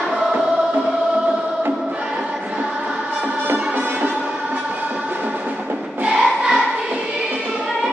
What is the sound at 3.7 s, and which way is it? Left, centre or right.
Music, right.